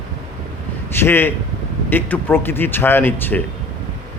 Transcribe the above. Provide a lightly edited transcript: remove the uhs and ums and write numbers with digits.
সে একটু প্রকৃতির ছায়া নিচ্ছে।